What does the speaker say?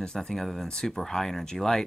Is nothing other than super high energy light.